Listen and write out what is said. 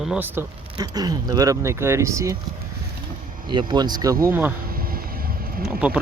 90, виробник IRC, японська гума. Ну, по